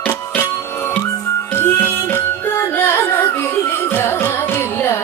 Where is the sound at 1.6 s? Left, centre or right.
Left.